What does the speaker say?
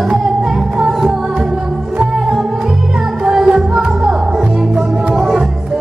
Defectos no hallo, pero mira tú en la foto, ¿quién coño es?